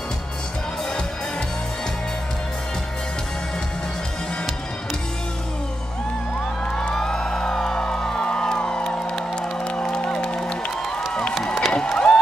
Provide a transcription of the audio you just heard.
Thank you.